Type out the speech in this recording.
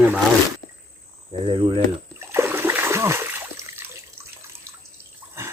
บ่าว จะเลยรู้เลยเหรอ